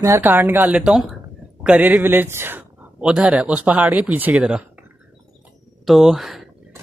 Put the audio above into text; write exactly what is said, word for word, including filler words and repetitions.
यार कार निकाल लेता हूँ। करेरी विलेज उधर है, उस पहाड़ के पीछे की तरफ। तो।